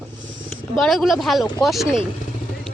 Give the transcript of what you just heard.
বড়াগুলো ভালো, কষ নেই।